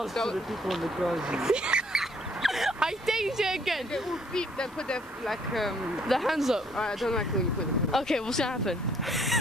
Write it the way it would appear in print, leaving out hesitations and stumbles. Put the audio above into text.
To the people in the cars. I dare you do it again. They all beep, then put their like Their hands up. I don't like it when you put their hands up. Okay, what's gonna happen?